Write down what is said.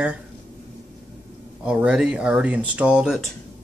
Already, I already installed it.